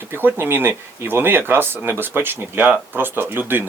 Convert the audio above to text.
Піхотні міни, і вони якраз небезпечні для просто людини.